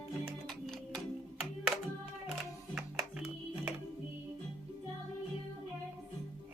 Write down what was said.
P Q R S T U V W X.